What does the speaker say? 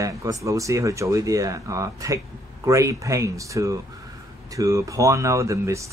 個老師去做呢啲嘢啊，take great pains to point out the mistake。